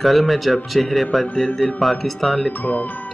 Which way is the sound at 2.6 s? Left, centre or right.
Left.